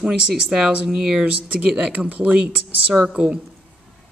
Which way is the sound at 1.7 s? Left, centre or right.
Right.